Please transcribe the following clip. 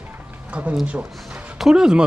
確認書。とりあえずまあ。